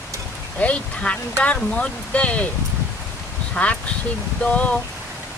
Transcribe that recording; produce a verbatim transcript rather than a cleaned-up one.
এই ঠান্ডার মধ্যে শাক সিদ্ধ।